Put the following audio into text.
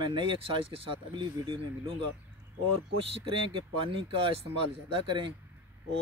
मैं नई एक्सरसाइज के साथ अगली वीडियो में मिलूँगा। और कोशिश करें कि पानी का इस्तेमाल ज़्यादा करें।